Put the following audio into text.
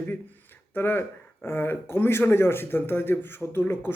তারা কমিশনে যাওয়ার সিদ্ধান্ত হয় যে 17 লক্ষ।